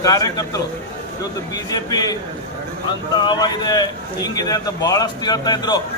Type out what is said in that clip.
ಕಾರ್ಯಕರ್ತರು ಇವತ್ತು ಬಿಜೆಪಿ ಅಂತ ಹವಾ ಇದೆ, ಹಿಂಗಿದೆ ಅಂತ ಬಹಳಷ್ಟು ಹೇಳ್ತಾ ಇದ್ರು.